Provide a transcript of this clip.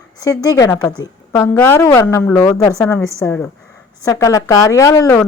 సిద్ధి గణపతి బంగారు వర్ణంలో దర్శనమిస్తాడు. సకల కార్యాలలో.